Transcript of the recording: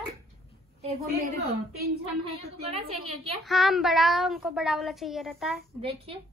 एगो मेरे तीन जन है तो बड़ा चाहिए क्या? हाँ, बड़ा, हमको बड़ा वाला चाहिए रहता है। देखिए।